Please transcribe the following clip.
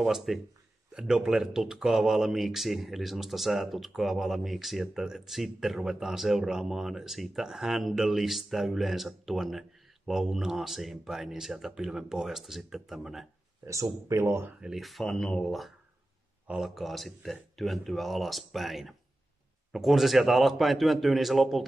Varovasti Doppler-tutkaa valmiiksi, eli semmoista säätutkaa valmiiksi, että sitten ruvetaan seuraamaan siitä handleista yleensä tuonne lounaaseen päin, niin sieltä pilven pohjasta sitten tämmöinen suppilo, eli funnel, alkaa sitten työntyä alaspäin. No kun se sieltä alaspäin työntyy, niin se lopulta